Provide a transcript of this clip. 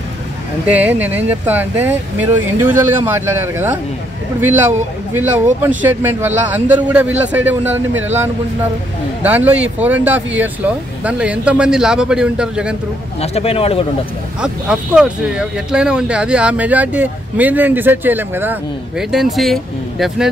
అంటే నేనేం చెప్తానంటే మీరు ఇండివిజువల్గా మాట్లాడారు కదా, ఇప్పుడు వీళ్ళ ఓపెన్ స్టేట్మెంట్ వల్ల అందరూ కూడా వీళ్ళ సైడే ఉన్నారని మీరు ఎలా అనుకుంటున్నారు? దానిలో ఈ 4.5 ఇయర్స్లో దాంట్లో ఎంతమంది లాభపడి ఉంటారు జగన్ త్రూ? నష్టపోయిన వాళ్ళు కూడా ఉండొచ్చు కదా. అఫ్ కోర్స్ ఎట్లయినా ఉంటే అది ఆ మెజారిటీ మీరు నేను డిసైడ్ చేయలేం కదా. Wait and see definite.